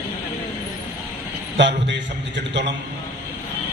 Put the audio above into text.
ദാറുൽ ഹുദയെ സംബന്ധിച്ചിടത്തോളം.